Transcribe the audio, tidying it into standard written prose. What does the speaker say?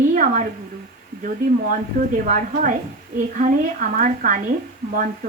আমার গুরু। যদি মন্ত্র দেওয়ার হয় এখানে আমার কানে মন্ত্র।